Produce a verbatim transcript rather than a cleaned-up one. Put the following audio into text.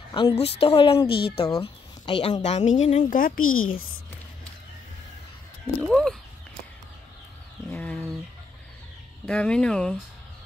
Ang gusto ko lang dito ay ang dami niya ng guppies. No? Yan. Dami, no?